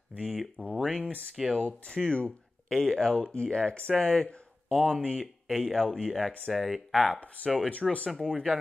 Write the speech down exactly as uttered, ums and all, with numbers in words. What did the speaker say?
the Ring skill to A L E X A on the A L E X A app. So it's real simple. We've got